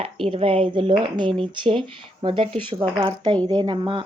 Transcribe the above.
25లో నేనిచ్చే మొదటి శుభవార్త ఇదేనమ్మా.